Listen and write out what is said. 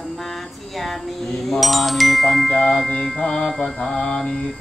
Samādiyāmi. Imāni pañca sikkhāpadāni.